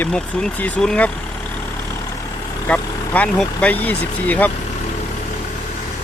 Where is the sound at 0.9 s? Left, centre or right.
Left.